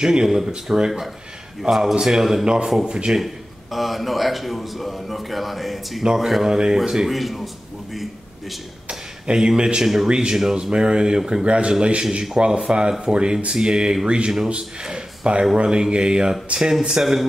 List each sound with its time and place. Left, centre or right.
0.0 s speech: centre
3.7 s a man's voice: centre
7.1 s a man's voice: centre
8.8 s a sound: centre
10.0 s a man's voice: centre
17.0 s a man's voice: centre